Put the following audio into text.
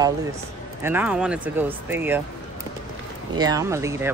All this. And I don't want it to go stale. Yeah, I'm going to leave that.